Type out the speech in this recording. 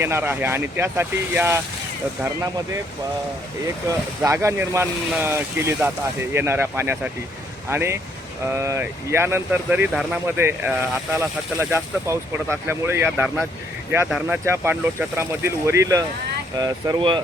येणार आहे आणि त्यासाठी या धरणामध्ये एक जागा निर्माण केली जात आहे येणाऱ्या पाण्यासाठी. आणि यानंतर जरी धरणामध्ये आताला सध्याला जास्त पाऊस पडत असल्यामुळे या धरणाच्या पाणलोट क्षेत्रामधील वरील सर्व.